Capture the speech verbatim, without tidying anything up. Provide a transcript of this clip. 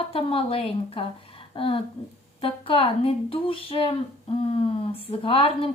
Маленька, е, така не дуже з гарним.